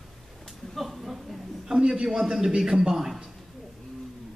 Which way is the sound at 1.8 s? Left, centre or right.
Centre.